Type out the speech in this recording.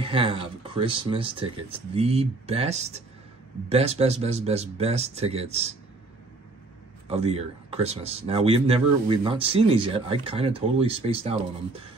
Have Christmas tickets. The best, best, best, best, best, best tickets of the year, Christmas. Now, we have not seen these yet. I kind of totally spaced out on them.